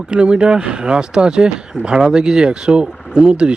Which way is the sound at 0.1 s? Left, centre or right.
Centre.